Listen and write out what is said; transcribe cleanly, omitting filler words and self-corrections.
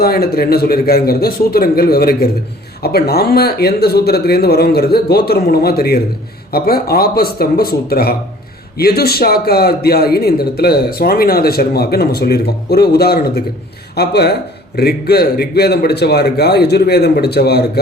போதாயனத்தில் என்ன சொல்லியிருக்காருங்கிறத சூத்திரங்கள் விவரிக்கிறது. அப்போ நாம எந்த சூத்திரத்திலேருந்து வரோங்கிறது கோத்திரம் மூலமாக தெரிகிறது. அப்போ ஆபஸ்தம்ப சூத்திரஹா யஜுஷாக்காத்தியாயின்னு இந்த இடத்துல சுவாமிநாத சர்மாவுக்கு நம்ம சொல்லியிருக்கோம் ஒரு உதாரணத்துக்கு. அப்போ ரிக்வேதம் படித்தவா இருக்கா, யஜுர்வேதம் படித்தவா இருக்கா,